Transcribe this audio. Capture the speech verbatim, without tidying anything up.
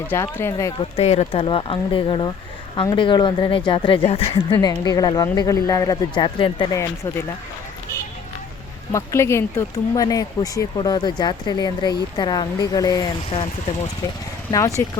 ಜಾತ್ರೆ ಅಂದರೆ ಗೊತ್ತೇ ಇರುತ್ತಲ್ವ, ಅಂಗಡಿಗಳು ಅಂಗಡಿಗಳು ಅಂದ್ರೇ ಜಾತ್ರೆ, ಜಾತ್ರೆ ಅಂದ್ರೇ ಅಂಗಡಿಗಳಲ್ವ. ಅಂಗಡಿಗಳಿಲ್ಲ ಅಂದರೆ ಅದು ಜಾತ್ರೆ ಅಂತಲೇ ಅನಿಸೋದಿಲ್ಲ. ಮಕ್ಕಳಿಗಂತೂ ತುಂಬಾ ಖುಷಿ ಕೊಡೋದು ಜಾತ್ರೆಯಲ್ಲಿ ಅಂದರೆ ಈ ಥರ ಅಂಗಡಿಗಳೇ ಅಂತ ಅನಿಸುತ್ತೆ ಮೋಸ್ಟ್ಲಿ. ನಾವು ಚಿಕ್ಕ.